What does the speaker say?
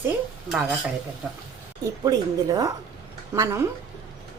బాగా కలిపేద్దాం. ఇప్పుడు ఇందులో మనం